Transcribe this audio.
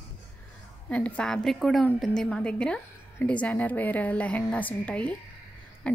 And fabric కూడా ఉంటుంది మా దగ్గర. డిజైనర్ వేర్ లెహెంగాస్ ఉంటాయి. అండ్.